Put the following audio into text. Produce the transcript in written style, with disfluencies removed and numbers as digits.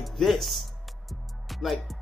This. Like,